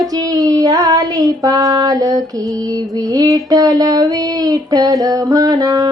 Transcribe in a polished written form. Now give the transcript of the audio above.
आली पालखी, विठ्ठल विठ्ठल म्हणा.